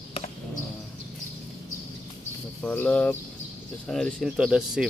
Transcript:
Nah, ada valve. Biasanya di sini tuh ada SIM.